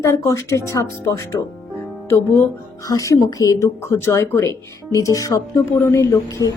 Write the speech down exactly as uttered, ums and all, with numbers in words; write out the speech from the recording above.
তার কষ্টের ছাপ স্পষ্ট, তবুও হাসি মুখে দুঃখ জয় করে নিজের স্বপ্ন পূরণের লক্ষ্যে।